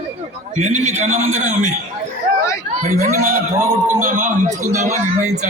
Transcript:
ఇవన్నీ మీ కళ్ళ ముందరే ఉన్నాయి. మరి ఇవన్నీ మళ్ళీ పొడగొట్టుకుందామా, ఉంచుకుందామా నిర్ణయించాలి.